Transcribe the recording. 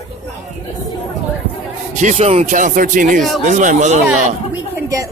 She's from Channel 13 News. This is my mother-in-law. We can get.